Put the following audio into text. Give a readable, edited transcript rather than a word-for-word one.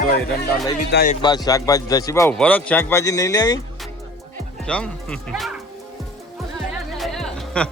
તો એરંડા લઈ લીધા. એક બાદ શાકભાજી. જશીબા, ઉભો રહો, શાકભાજી નહીં લેવી? કેમ?